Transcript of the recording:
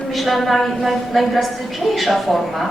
Myślę, najdrastyczniejsza forma.